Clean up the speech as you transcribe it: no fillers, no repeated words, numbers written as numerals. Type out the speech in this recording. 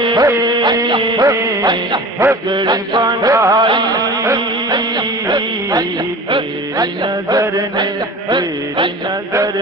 बिगड़ी बनाई, तेरी नजर ने, तेरी नजर।